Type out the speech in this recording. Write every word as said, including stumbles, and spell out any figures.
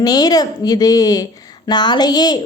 நேரம் இது. நாளையே.